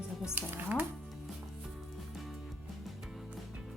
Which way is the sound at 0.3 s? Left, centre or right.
Right.